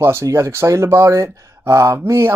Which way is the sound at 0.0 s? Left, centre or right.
Right.